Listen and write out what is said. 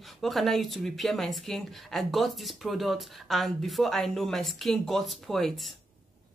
What can I use to repair my skin? I got this product, and before I know, my skin got spoiled.